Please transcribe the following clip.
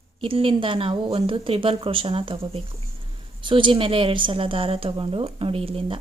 ಇಲ್ಲಿಂದ ನಾವು ಒಂದು ತ್ರಿಬಲ್ ಕ್ರೋಶನ ತಗೋಬೇಕು. ಸೂಜಿ ಮೇಲೆ ಎರಡು ಸಲ ದಾರ ತಗೊಂಡು ನೋಡಿ ಇಲ್ಲಿಂದ.